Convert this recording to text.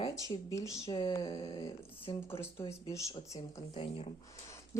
Речі, більше цим користуюсь, більш оцим контейнером.